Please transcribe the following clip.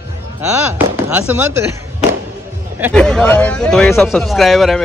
हाँ हंस मत। तो ये सब सब्सक्राइबर है।